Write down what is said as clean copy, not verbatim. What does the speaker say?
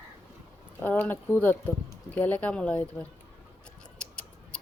ওরা অনেক ক্ষুধার্ত, গেলে কামলা হইতে পারে।